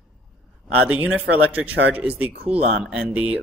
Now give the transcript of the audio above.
The unit for electric charge is the coulomb, and the